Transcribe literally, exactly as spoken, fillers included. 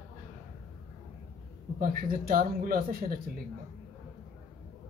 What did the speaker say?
উপাংশের যে টার্মগুলো আছে সেটা একটু লিখবো।